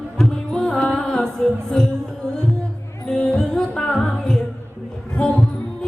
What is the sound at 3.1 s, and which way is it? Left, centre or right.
Music, centre.